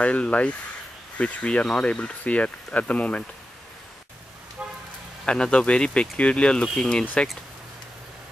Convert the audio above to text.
Wildlife which we are not able to see at the moment. Another very peculiar looking insect.